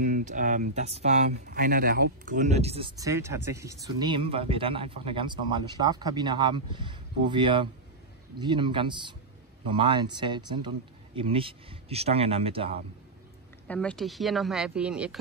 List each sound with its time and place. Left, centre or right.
0.0 s speech: right
13.7 s a woman's voice: centre